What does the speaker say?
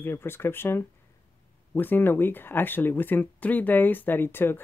Prescription within a week, actually within 3 days that it took.